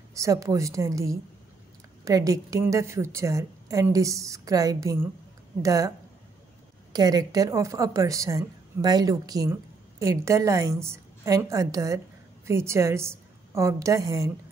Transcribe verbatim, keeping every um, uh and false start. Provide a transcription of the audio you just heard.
Supposedly predicting the future and describing the character of a person by looking at the lines and other features of the hand.